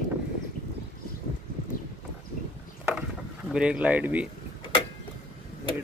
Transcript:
Brake light भी।